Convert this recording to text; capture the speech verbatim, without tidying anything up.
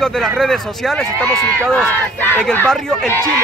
De las redes sociales, estamos ubicados en el barrio El Chile.